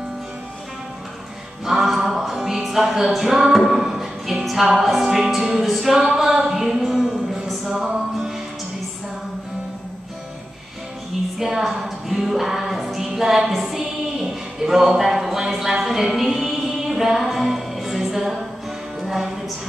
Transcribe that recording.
My heart beats like a drum, guitar straight to the strum, a beautiful song to be sung. He's got blue eyes deep like the sea. They roll back when he's laughing at me. He rises up like the tide.